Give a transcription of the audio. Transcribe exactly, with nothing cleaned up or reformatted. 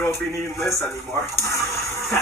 Won't be needing this anymore.